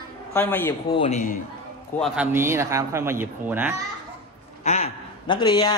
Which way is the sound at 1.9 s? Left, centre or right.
Centre.